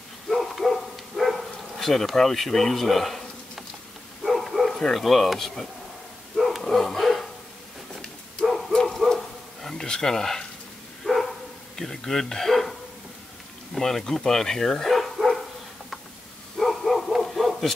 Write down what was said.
Like I said, I probably should be using a pair of gloves, but I'm just gonna get a good amount of goop on here. This